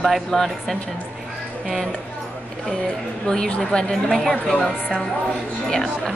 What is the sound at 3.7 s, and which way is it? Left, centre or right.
Speech, left.